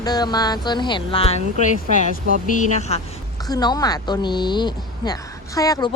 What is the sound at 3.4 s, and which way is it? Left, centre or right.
Speech, centre.